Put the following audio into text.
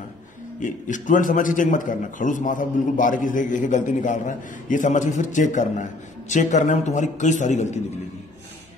ये स्टूडेंट समझ के चेक मत करना, खड़ूस माँ साहब बिल्कुल बारीकी से एक गलती निकाल रहे हैं ये समझ के फिर चेक करना है। चेक करने में तुम्हारी कई सारी गलती निकलेगी।